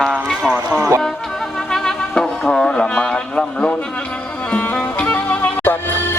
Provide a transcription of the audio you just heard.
างออดอ้อน ตุ๊กข์ทรมานล่ำล้น ปัด